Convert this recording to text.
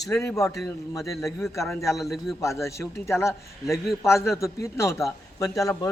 बिसलेरी बॉटलमध्ये लघवी करा, त्याला लघवी पाजा. शेवटी त्याला लघवी पाजलं, तो पित नव्हता, पण त्याला बळ.